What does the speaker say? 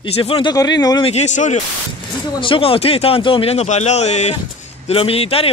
Y se fueron todos corriendo, boludo, me quedé solo. Yo cuando ustedes estaban todos mirando para el lado de los militares.